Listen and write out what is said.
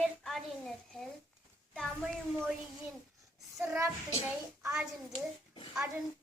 அறிஞர்கள் தமிழ் மொழியின் சிறப்பினை அறிந்து அதன்.